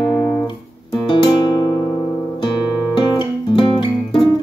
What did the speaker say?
(no speech)